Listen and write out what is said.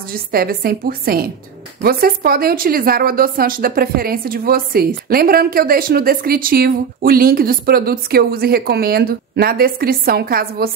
De estévia 100%. Vocês podem utilizar o adoçante da preferência de vocês. Lembrando que eu deixo no descritivo o link dos produtos que eu uso e recomendo na descrição, caso vocês